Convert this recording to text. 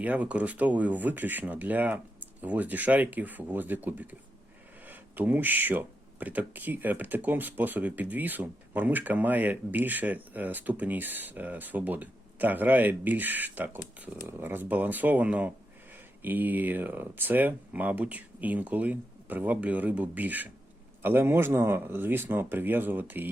Я використовую виключно для гвозді шариків, гвозді кубиків. Тому що при такому способі підвісу мормишка має більше ступеней свободи та грає більш так от розбалансовано, і це, мабуть, інколи приваблює рибу більше. Але можна, звісно, прив'язувати.